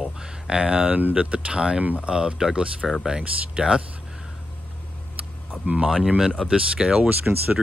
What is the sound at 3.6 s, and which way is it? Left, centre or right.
Speech, right.